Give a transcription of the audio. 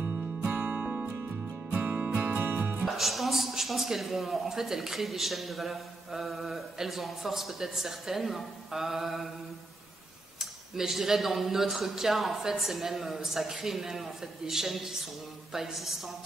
Je pense qu'elles vont, en fait, elles créent des chaînes de valeur. Elles en renforcent peut-être certaines. Mais je dirais dans notre cas, en fait, c'est même, ça crée même en fait des chaînes qui sont pas existantes.